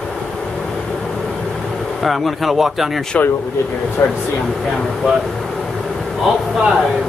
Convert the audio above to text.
All right, I'm going to kind of walk down here and show you what we did here. It's hard to see on the camera, but all five